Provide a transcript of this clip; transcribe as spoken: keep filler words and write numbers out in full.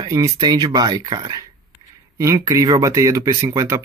Em stand-by, cara. Incrível a bateria do P cinquenta.